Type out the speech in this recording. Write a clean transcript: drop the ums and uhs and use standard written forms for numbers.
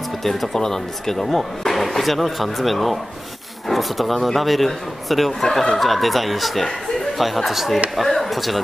作っているところなんですけども、クジラの缶詰の外側のラベル、それを高校生たちがデザインして開発している、こちら。